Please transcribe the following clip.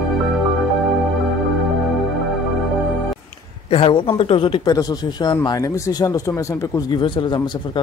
Hi, welcome back to Exotic Pet Association. My name is Ishan. दोस्तों, मेरे channel पे कुछ गिव चले जहाँ मैं सफर।